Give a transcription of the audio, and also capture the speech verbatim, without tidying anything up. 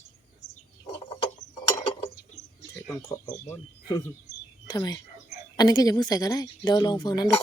ใช้ต้องเคาะออกบน ทำไม อันนี้ก็อย่าเพิ่งใส่ก็ได้ เดี๋ยวลองฝั่งนั้นดู